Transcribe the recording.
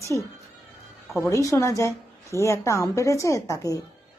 খবরেই শোনা যায় কে একটা আম পেড়েছে, তাকে।